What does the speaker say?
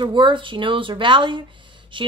Her worth. She knows her value. She